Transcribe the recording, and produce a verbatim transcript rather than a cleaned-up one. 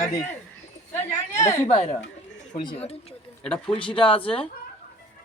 এটা কি পায়রা? এটা ফুলশিরা আছে।